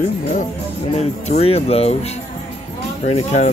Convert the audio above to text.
No, I needed three of those for any kind of.